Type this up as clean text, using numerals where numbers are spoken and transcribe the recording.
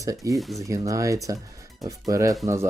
І згинається вперед-назад.